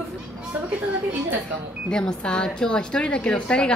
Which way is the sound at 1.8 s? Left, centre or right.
Centre.